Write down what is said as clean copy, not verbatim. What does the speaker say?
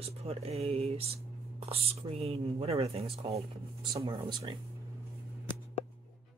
Just put a screen, whatever the thing is called, somewhere on the screen.